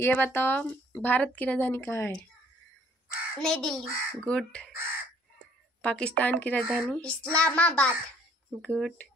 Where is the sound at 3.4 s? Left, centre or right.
Centre.